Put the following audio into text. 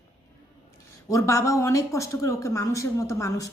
ওর বাবা অনেক কষ্ট করে ওকে মানুষের মতো মানুষ।